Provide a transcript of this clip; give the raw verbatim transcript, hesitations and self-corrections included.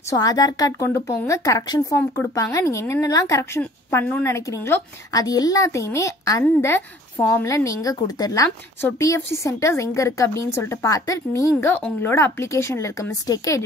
So Aadhaar card கொண்டு போங்க, correction form கொடுப்பாங்க. நீங்கள் என்னென்னலாம் கரெக்ஷன் பண்ணணும்னு நினைக்கிறீங்களோ அது எல்லாத்தையுமே அந்த ஃபார்மில் நீங்கள் கொடுத்துடலாம். So TFC centres எங்கே இருக்குது அப்படின்னு சொல்லிட்டு பார்த்து நீங்கள் உங்களோட அப்ளிகேஷனில் இருக்க மிஸ்டேக்கை.